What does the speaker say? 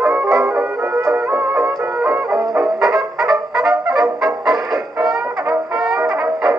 (no speech)